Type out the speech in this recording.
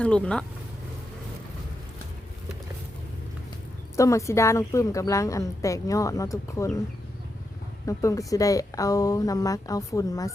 ทางลุ่มเนาะ ต้นมักซิดาน้องปื้มกำลังอันแตกยอดเนาะทุกคน น้องปื้มก็สิได้เอาน้ำมักเอาฝุ่นมา